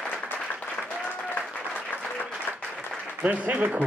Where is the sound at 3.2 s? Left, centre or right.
Right.